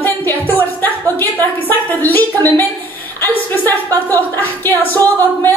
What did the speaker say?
Þinn því að þú ert stelpa og getur ekki sagt þetta er líkami minn. Elsku stelpa, þú átt ekki að sofa með.